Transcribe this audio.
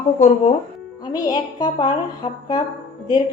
করব। আমি 1 কাপ আর half cup 1.5।